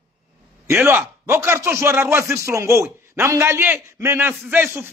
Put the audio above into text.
Yelwa, pvao karitsodjuwa rarwa ziri sirongowe. Na mngalie menaces za Yusuf